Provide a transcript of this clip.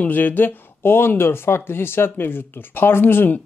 Düzeyde 14 farklı hissiyat mevcuttur. Parfümümüzün